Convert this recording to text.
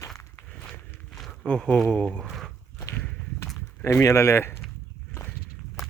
โอ้โห ไม่มีอะไรเลย